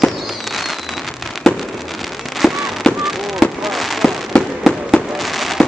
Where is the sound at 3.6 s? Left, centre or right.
Centre.